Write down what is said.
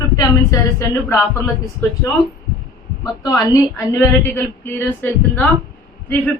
50 అమ్మిన శారీస్ అండి. ఇప్పుడు ఆఫర్లో తీసుకొచ్చాం. మొత్తం అన్ని వెరైటీ కలిపి క్లియరెన్స్ సేల్ కింద 350.